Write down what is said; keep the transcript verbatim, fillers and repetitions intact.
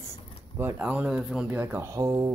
But I don't know if it's gonna be like a whole.